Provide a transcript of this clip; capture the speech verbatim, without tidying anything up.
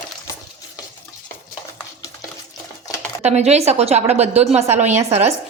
તમે જોઈ શકો છો, આપણે બધો જ મસાલો અહીંયા સરસ.